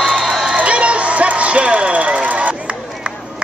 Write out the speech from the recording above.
Interception!